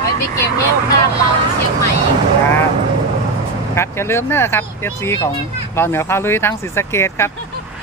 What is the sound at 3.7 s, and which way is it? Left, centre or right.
Speech, centre.